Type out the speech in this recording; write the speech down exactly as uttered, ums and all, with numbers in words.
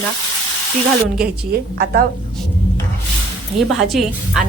ना ती घालून घ्यायची आहे. आता ही भाजी आणि.